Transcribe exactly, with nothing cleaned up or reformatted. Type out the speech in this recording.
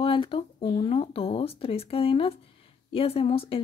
Alto, uno, dos, tres cadenas y hacemos el